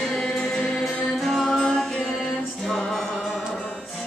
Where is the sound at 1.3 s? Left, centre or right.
Centre.